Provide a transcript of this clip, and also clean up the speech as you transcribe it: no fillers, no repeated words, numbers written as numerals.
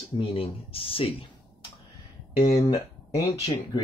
Meaning sea. In ancient Greek,